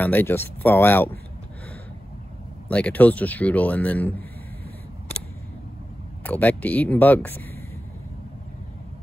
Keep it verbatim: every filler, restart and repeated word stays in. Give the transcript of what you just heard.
They just thaw out like a toaster strudel and then go back to eating bugs.